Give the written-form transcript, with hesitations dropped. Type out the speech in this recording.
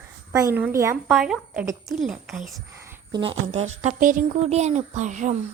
അപ്പം അതിനുകൊണ്ട് ഞാൻ പഴം എടുത്തില്ല ഗൈസ്. പിന്നെ എന്റെ ഇഷ്ടപ്പേരും കൂടിയാണ് പഴം.